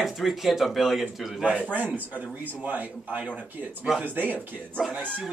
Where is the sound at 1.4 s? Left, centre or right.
Right.